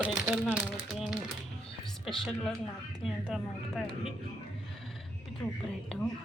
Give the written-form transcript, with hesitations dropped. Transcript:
ಬ್ರೆಡ್ಡಲ್ಲಿ ನಾನು ಇವತ್ತೇನು ಸ್ಪೆಷಲಾಗಿ ಮಾಡ್ತೀನಿ ಅಂತ ನೋಡ್ತಾ ಇರಿ. ಇದು ಬ್ರೆಡ್ಡು.